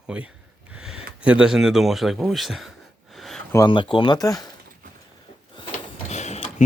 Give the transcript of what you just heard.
Ой. Я даже не думав, що так получится. Ванна комната.